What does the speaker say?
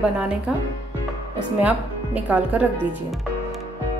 बनाने का, उसमें आप निकाल कर रख दीजिए।